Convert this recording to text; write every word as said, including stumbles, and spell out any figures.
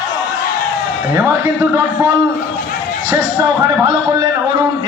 এবার কিন্তু dot ball, শেষটা ওখানে ভালো করলেন অরুণ।